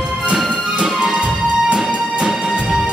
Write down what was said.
(no speech)